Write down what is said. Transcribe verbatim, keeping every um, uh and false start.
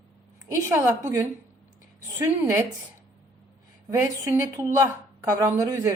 İnşallah bugün sünnet ve sünnetullah kavramları üzerinde